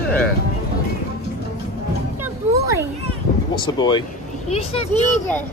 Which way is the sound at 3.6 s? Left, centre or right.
Centre.